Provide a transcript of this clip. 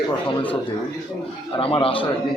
পারফরমেন্সও দেবে। আর আমার আশা একদিন।